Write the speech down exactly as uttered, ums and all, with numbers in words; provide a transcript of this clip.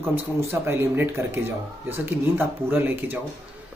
कम से कम उससे आप एलिमिनेट करके जाओ। जैसे कि नींद आप पूरा लेके जाओ।